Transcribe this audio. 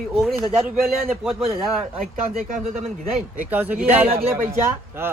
19,000 રૂપિયા લે ને 5-5 હજાર, 5100 5100 તમને કીધા ને? 5100 કીધા. અલગ લે પૈસા.